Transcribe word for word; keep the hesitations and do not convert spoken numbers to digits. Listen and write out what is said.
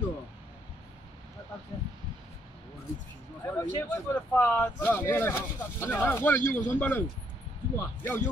哎，我骗我说的发，啊，我来，我来有个软包喽，要有。